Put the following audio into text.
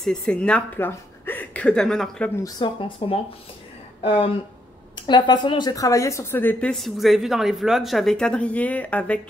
Ces nappes là que Diamond Art Club nous sort en ce moment. La façon dont j'ai travaillé sur ce DP, si vous avez vu dans les vlogs, j'avais quadrillé avec